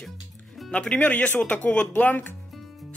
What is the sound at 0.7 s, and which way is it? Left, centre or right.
Speech, centre.